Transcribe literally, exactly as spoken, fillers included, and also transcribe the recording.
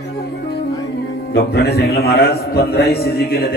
डॉक्टरांनी सांगितलं, महाराज, पंधरा ईसीजी केलं.